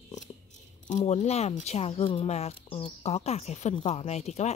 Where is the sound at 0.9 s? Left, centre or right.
Left.